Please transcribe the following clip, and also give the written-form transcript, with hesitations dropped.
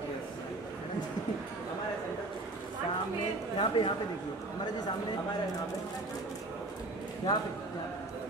सामने यहाँ पे देखिए हमारे जी, सामने हमारे यहाँ पे, यहाँ पे।